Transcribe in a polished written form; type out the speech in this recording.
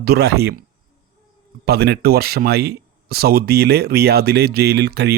അബ്ദുറഹീം 18 വർഷമായി സൗദിയിലെ റിയാദിലെ ജയിലിൽ കഴിയുന്ന.